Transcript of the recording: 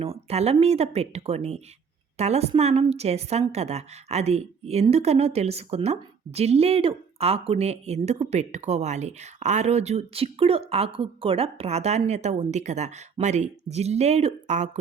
తల మీద పెట్టుకొని తలస్నానం చేస్తాం కదా, అది ఎందుకనో తెలుసుకుందాం. జిల్లేడు ఆకునే ఎందుకు పెట్టుకోవాలి? ఆ రోజు చిక్కుడు ఆకు కూడా ప్రాధాన్యత ఉంది కదా, మరి జిల్లేడు ఆకు.